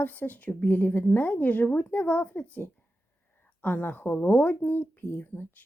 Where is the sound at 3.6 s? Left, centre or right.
Left.